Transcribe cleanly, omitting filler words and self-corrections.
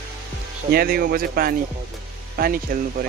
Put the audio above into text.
यहाँदेखिको चाहिँ पानी खेल्नु पऱ्यो।